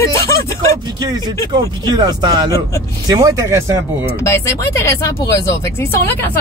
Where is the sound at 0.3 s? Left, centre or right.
Centre.